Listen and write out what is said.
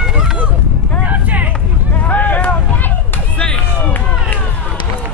Safe.